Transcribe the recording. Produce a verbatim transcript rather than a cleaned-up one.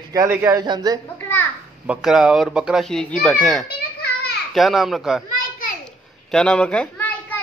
क्या लेके आए शान से? बकरा। बकरा। और बकरा शरीक ही बैठे हैं। क्या नाम रखा है? माइकल। क्या नाम रखा है? माइकल।